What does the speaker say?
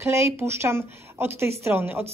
Klej puszczam od tej strony, od